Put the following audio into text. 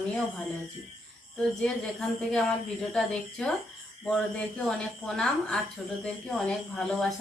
আমিও ভালো আছি। তো যে যেখান থেকে আমার ভিডিওটা দেখছো, বড়দেরকে অনেক প্রণাম আর ছোটদেরকে অনেক ভালোবাসা।